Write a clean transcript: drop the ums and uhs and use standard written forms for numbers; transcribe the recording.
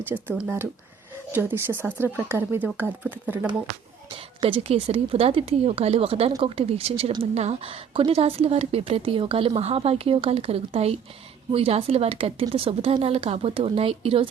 చేస్తూ ఉన్నారు. జ్యోతిష్య శాస్త్ర ప్రకారం ఇది ఒక అద్భుత తరుణము. గజకేసరి, బుధాదిత్య యోగాలు ఒకదానికొకటి వీక్షించడం వలన కొన్ని రాశుల వారికి విపరీత యోగాలు, మహాభాగ్య యోగాలు కలుగుతాయి. ఈ రాశుల వారికి అత్యంత శుభదానాలు కాబోతూ ఉన్నాయి. ఈరోజు.